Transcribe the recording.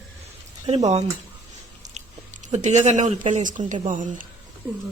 కానీ బాగుంది. కొద్దిగా కన్నా ఉల్లిపాయలు వేసుకుంటే బాగుంది.